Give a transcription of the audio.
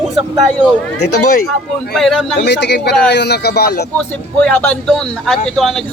Usap tayo. Tito Boy, hapon, pairam ng isang oras. Tumitikim ka na yung nakabalot. Ako po si Boy Abandon at ito ang